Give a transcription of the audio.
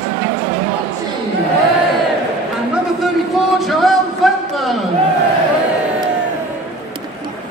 And number 34, Joel Veltman.